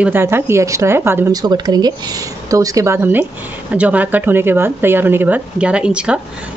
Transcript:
बताया था कि ये एक्स्ट्रा है, बाद में हम इसको कट करेंगे। तो उसके बाद हमने जो हमारा कट होने के बाद, तैयार होने के बाद 11 इंच का।